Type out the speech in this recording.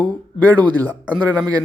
ಬೇಡುವುದಿಲ್ಲ. ಅಂದರೆ ನಮಗೆ.